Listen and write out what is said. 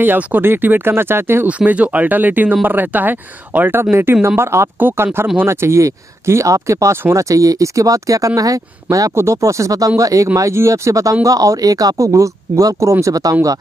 या उसको रीएक्टिवेट करना चाहते हैं, उसमें जो अल्टरनेटिव नंबर रहता है, अल्टरनेटिव नंबर आपको कंफर्म होना चाहिए कि आपके पास होना चाहिए। इसके बाद क्या करना है, मैं आपको दो प्रोसेस बताऊंगा, एक माई जियो ऐप से बताऊंगा और एक आपको गूगल क्रोम से बताऊंगा।